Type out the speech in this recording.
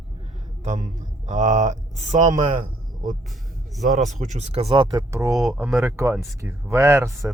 Там, а саме от зараз хочу сказати про американські верси.